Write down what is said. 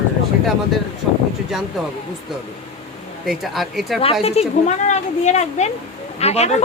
সেটা আমাদের সবকিছু জানতে হবে, বুঝতে হবে। তো এটা আর এটার প্রাইস হচ্ছে ঘুমানোর আগে দিয়ে রাখবেন। আর।